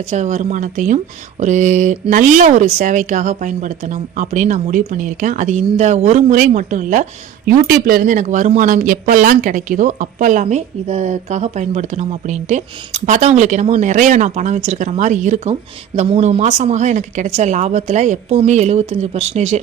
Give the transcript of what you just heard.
வருமானத்தையும் ஒரு நல்ல ஒரு சேவைக்காக பயன்படுத்தணும் அப்படின்னு நான் முடிவு பண்ணியிருக்கேன். அது இந்த ஒரு முறை மட்டும் இல்லை, யூடியூப்லேருந்து எனக்கு வருமானம் எப்பெல்லாம் கிடைக்குதோ அப்பெல்லாமே இதற்காக பயன்படுத்தணும் அப்படின்ட்டு. பார்த்தா உங்களுக்கு என்னமோ நிறைய நான் பணம் வச்சுருக்கிற மாதிரி இருக்கும். இந்த 3 மாதமாக எனக்கு கிடைச்ச லாபத்தில் எப்போவுமே 75%